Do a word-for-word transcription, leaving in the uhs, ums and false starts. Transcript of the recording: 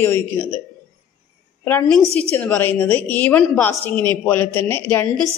ഉപയോഗിക്കുന്നത്. Running stitch എന്ന് പറയുന്നത് ഈവൺ ബാസ്റ്റിങ്ങിനെ പോലെ തന്നെ രണ്ട്.